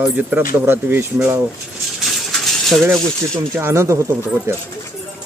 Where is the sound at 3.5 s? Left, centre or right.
Right.